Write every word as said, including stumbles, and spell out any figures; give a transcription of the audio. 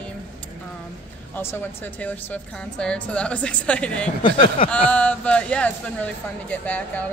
Um, also went to a Taylor Swift concert, so that was exciting. uh, but yeah, it's been really fun to get back out.